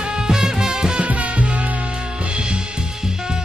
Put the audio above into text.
(no speech)